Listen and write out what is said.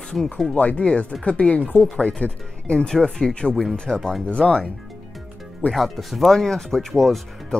Some cool ideas that could be incorporated into a future wind turbine design. We had the Savonius, which was the